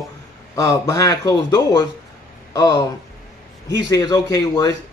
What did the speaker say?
Behind closed doors, he says, okay, well,